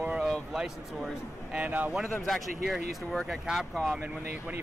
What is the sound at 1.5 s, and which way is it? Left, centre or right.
Speech, right.